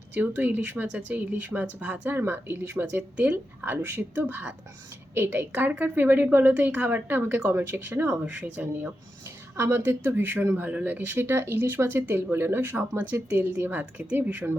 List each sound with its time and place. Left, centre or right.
0.1 s a woman's voice: right
2.1 s a woman's voice: right
9.6 s a woman's voice: right